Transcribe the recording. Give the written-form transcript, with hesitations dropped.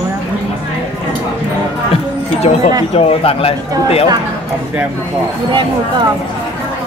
พี่โจสั่งอะไรก๋วยเตี๋ยว หมูแดงหมูกรอบ หมูแดงหมูกรอบ